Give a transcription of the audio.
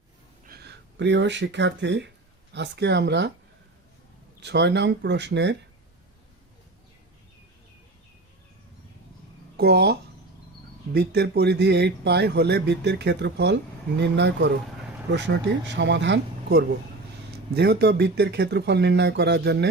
প্রিয় শিক্ষার্থী, আজকে আমরা 6 নং প্রশ্নের ক বৃত্তের পরিধি 8 পাই হলে বৃত্তের ক্ষেত্রফল নির্ণয় করো প্রশ্নটি সমাধান করব। যেহেতু বৃত্তের ক্ষেত্রফল নির্ণয় করার জন্য